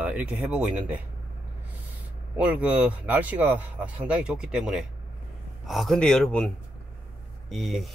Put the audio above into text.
이렇게 해보고 있는데 오늘 그 날씨가 상당히 좋기 때문에, 근데 여러분 이